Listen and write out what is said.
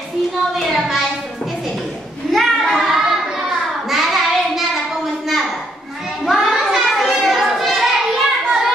Si no hubiera maestros, ¿qué sería? Nada. Nada, a ver, nada, ¿cómo es nada?